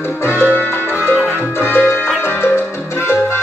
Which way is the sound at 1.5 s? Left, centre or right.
Left.